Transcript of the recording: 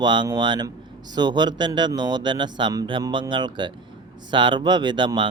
വാങ്ങുവാനും സുഹൃത്തിന്റെ നൂതന സംരംഭങ്ങൾക്ക് സർവ്വവിധ.